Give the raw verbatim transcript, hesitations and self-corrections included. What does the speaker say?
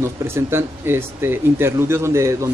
Nos presentan este, interludios donde, donde